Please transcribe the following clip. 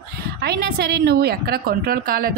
అయినా సరే నువ్వు ఎక్కడ కంట్రోల్ కాలేదు.